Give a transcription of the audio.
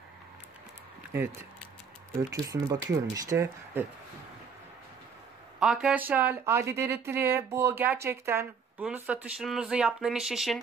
Evet. Ölçüsünü bakıyorum işte. Evet. Arkadaşlar, Adi bu gerçekten bunu satışımızı yapmanız için.